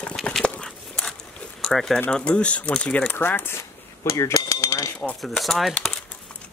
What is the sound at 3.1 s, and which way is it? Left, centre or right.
Speech, left.